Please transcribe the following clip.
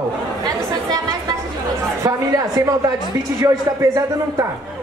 A do Santos é a mais baixa de todas. Família, sem maldade, os beats de hoje tá pesado ou não tá?